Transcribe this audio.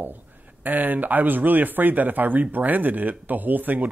And I was really afraid that if I rebranded it, the whole thing would